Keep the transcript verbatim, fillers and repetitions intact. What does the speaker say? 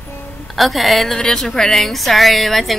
Okay, the video's recording. Sorry, my thing.